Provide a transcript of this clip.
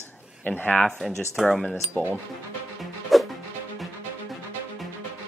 In half and just throw them in this bowl.